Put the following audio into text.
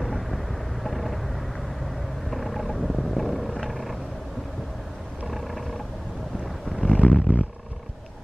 (no speech)